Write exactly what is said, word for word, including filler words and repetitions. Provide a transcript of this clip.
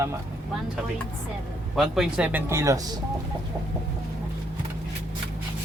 Tama. one point seven. one point seven kilos.